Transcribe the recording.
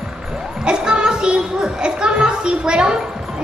Es como si fuera un